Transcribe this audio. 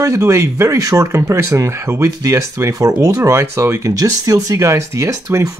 Try to do a very short comparison with the S24 Ultra, right? So you can just still see, guys, the S24